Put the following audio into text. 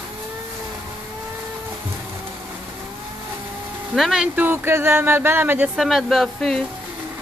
Ne menj túl közel, mert belemegy a szemedbe a fű.